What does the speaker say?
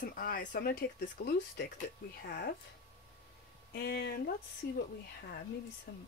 Some eyes. So I'm going to take this glue stick that we have, and let's see what we have. Maybe some